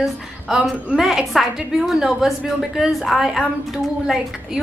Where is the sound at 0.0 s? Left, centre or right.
Centre.